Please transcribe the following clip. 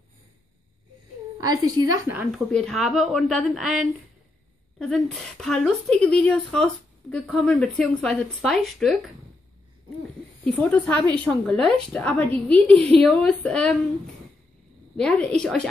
Als ich die Sachen anprobiert habe. Und da sind ein paar lustige Videos rausgekommen, beziehungsweise zwei Stück. Die Fotos habe ich schon gelöscht, aber die Videos werde ich euch